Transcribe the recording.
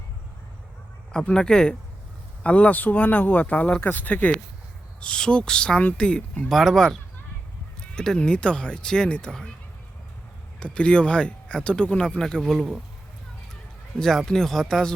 আপনাকে আল্লাহ সুবহানাহু ওয়া তাআলার কাছ থেকে সুখ শান্তি বারবার এটা নিতে হয়, চেয়ে নিতে হয়। তো প্রিয় ভাই, এতটুকুন আপনাকে বলবো যে আপনি হতাশ।